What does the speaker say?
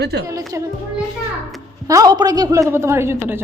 চলো চলো, হ্যাঁ ওপরে গিয়ে খুলে দেবো তোমার এই জুতোটা।